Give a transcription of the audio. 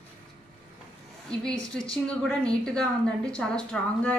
ఇవి స్టిచ్చింగ్ కూడా నీట్గా ఉందండి, చాలా స్ట్రాంగ్గా.